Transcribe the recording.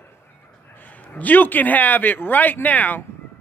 You can have it right now.